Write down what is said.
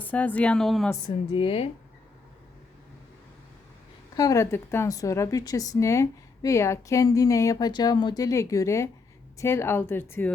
Ziyan olmasın diye. Kavradıktan sonra bütçesine veya kendine yapacağı modele göre tel aldırtıyor.